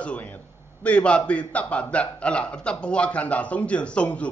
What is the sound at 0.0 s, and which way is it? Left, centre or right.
A man's voice, left.